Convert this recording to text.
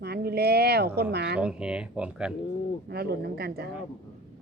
หมานอยู่แล้ว คนหมาน สองแหพร้อมกัน เราลุ้นนำกันจ้ะ